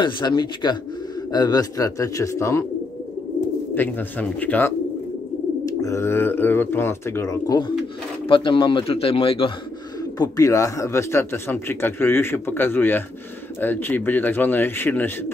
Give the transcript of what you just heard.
Samiczkę Westratę czystą. Piękna samiczka. Lotowana z tego roku. Potem mamy tutaj mojego pupila Westratę samczyka, który już się pokazuje, czyli będzie tak zwany silny.